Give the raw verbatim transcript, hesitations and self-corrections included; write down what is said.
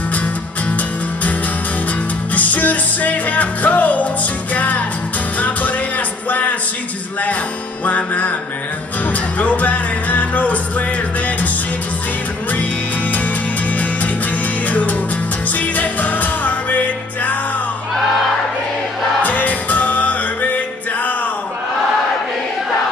You should have seen how cold she got. My buddy asked why, she just laughed. Why not, man? Nobody I know swears that chick is even real. She's a Barbie doll. Barbie doll. Yeah, Barbie doll. Barbie doll.